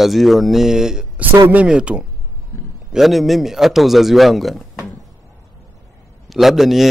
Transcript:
Kazi hiyo ni so mimi tu, yaani mimi hata uzazi wangu yani, labda ni.